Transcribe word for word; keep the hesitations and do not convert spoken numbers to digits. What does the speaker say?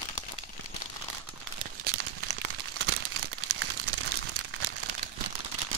(no speech)